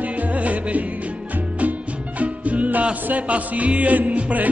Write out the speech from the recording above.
Lleve, la sepa siempre.